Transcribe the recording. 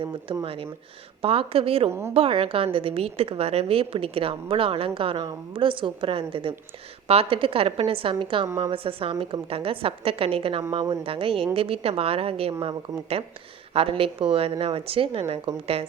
முத்துமாரியம்மன் பார்க்கவே ரொம்ப அழகாக இருந்தது. வீட்டுக்கு வரவே பிடிக்கிற அவ்வளோ அலங்காரம், அவ்வளோ சூப்பராக இருந்தது. பார்த்துட்டு கருப்பண்ணசாமிக்கு அமாவாசை சாமி கும்பிட்டாங்க. சப்த கன்னிகள் அம்மாவும் இருந்தாங்க. எங்கள் வீட்டை வாராகி அம்மாவை கும்பிட்டேன். அரளிப்பூ அதெல்லாம் வச்சு நான் கும்பிட்டேன்.